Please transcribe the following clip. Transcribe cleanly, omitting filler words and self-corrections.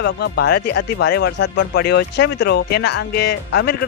ભાગમાં ભારેથી અતિ ભારે વરસાદ પણ પડ્યો છે મિત્રો. તેના અંગે અમીરગઢ.